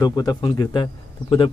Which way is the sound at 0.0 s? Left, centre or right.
Centre.